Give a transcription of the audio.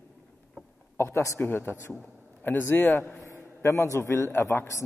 Auch das gehört dazu. Eine sehr, wenn man so will, erwachsene